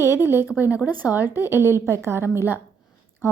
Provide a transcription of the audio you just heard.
ఏది లేకపోయినా కూడా సాల్ట్, ఎల్లుల్లిపాయ కారం ఇలా.